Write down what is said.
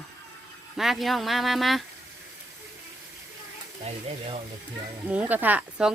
มาพี่น้องมามามา ไปได้แล้วเราเที่ยว หมูกระทะสอง